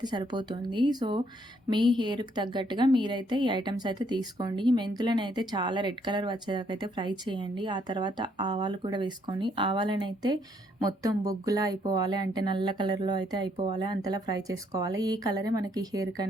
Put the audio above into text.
సరిపోతుంది. సో మీ హెయిర్కి తగ్గట్టుగా మీరైతే ఈ ఐటమ్స్ అయితే తీసుకోండి. మెంతులను అయితే చాలా రెడ్ కలర్ వచ్చేదాకా అయితే ఫ్రై చేయండి. ఆ తర్వాత ఆవాలు కూడా వేసుకొని ఆవాలను అయితే మొత్తం బొగ్గులా అయిపోవాలి, అంటే నల్ల కలర్లో అయితే అయిపోవాలి, అంతలా ఫ్రై చేసుకోవాలి. ఈ కలరే మనకి హెయిర్కి.